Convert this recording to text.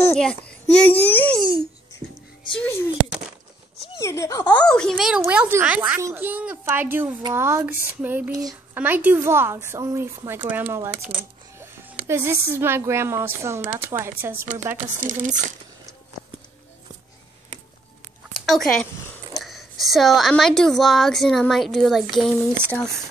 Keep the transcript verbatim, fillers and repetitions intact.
Yeah. Yeah, yeah. Oh, he made a whale do. I'm thinking if I do vlogs, maybe. I might do vlogs, only if my grandma lets me. Because this is my grandma's phone. That's why it says Rebecca Stevens. Okay. So I might do vlogs and I might do like gaming stuff.